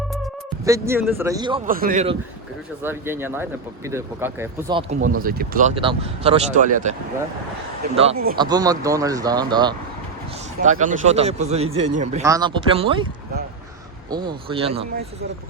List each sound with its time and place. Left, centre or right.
0.6 s a man's voice: centre
2.8 s a man's voice: centre
7.9 s a man's voice: centre
14.1 s a man's voice: centre